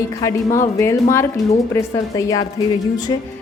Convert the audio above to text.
ખાડીમાં well-marked low pressure તૈયાર થઈ રહ્યું છે.